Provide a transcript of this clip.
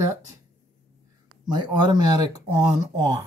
Set my automatic on-off.